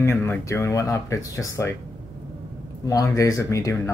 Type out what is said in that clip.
And like doing whatnot, but it's just like long days of me doing nothing.